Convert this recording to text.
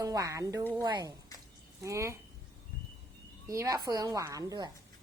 หวานด้วย นะ มีมะเฟืองหวานด้วย